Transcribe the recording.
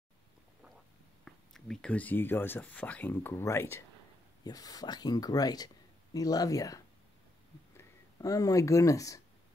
Because you guys are fucking great. You're fucking great. We love you. Oh my goodness.